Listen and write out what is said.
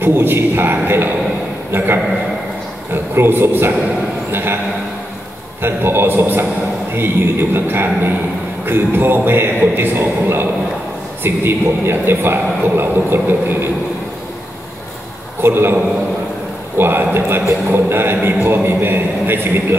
ผู้ชี้ทางให้เรานะครับ ครูสมศักดิ์นะฮะ ท่านผอ.สมศักดิ์ที่ยืนอยู่ข้างๆนี้คือพ่อแม่คนที่สองของเรา สิ่งที่ผมอยากจะฝากพวกเราทุกคนก็คือ คนเรา กว่าจะมาเป็นคนได้มีพ่อมีแม่ให้ชีวิตเรา